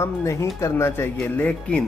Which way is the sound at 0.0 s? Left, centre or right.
Left.